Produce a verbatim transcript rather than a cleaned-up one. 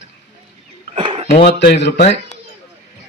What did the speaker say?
ಮೂವತ್ತೈದು ರೂಪಾಯಿ.